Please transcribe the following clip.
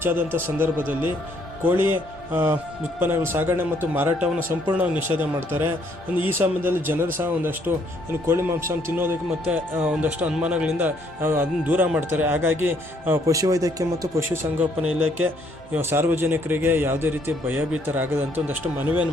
ಹೆಚ್ಚಾದಂಥ ಸಂದರ್ಭದಲ್ಲಿ ಕೋಳಿ ಉತ್ಪನ್ನಗಳ ಸಾಗಣೆ ಮತ್ತು ಮಾರಾಟವನ್ನು ಸಂಪೂರ್ಣವಾಗಿ ನಿಷೇಧ ಮಾಡ್ತಾರೆ. ಒಂದು ಈ ಸಮಯದಲ್ಲಿ ಜನರು ಸಹ ಒಂದಷ್ಟು ಏನು ಕೋಳಿ ಮಾಂಸ ತಿನ್ನೋದಕ್ಕೆ ಮತ್ತು ಒಂದಷ್ಟು ಅನುಮಾನಗಳಿಂದ ಅದನ್ನು ದೂರ ಮಾಡ್ತಾರೆ. ಹಾಗಾಗಿ ಪಶುವೈದ್ಯಕೀಯ ಮತ್ತು ಪಶುಸಂಗೋಪನೆ ಇಲಾಖೆ ಸಾರ್ವಜನಿಕರಿಗೆ ಯಾವುದೇ ರೀತಿ ಭಯಭೀತರಾಗದಂತೆ ಒಂದಷ್ಟು ಮನವಿಯನ್ನು.